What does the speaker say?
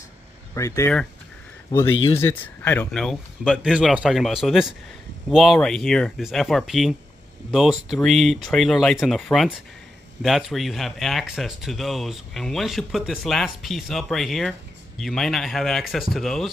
Right there. Will they use it? I don't know. But this is what I was talking about. So this wall right here, this FRP, those three trailer lights in the front, that's where you have access to those. And once you put this last piece up right here, you might not have access to those.